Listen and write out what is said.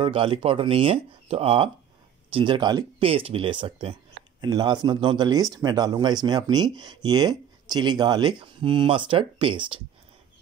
और garlic powder नहीं है तो आप ginger garlic paste भी ले सकते हैं। And last but not the least मैं डालूंगा इसमें अपनी ये chilli garlic mustard paste.